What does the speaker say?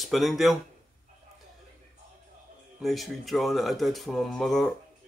Spinningdale. Nice wee drawing that I did for my mother.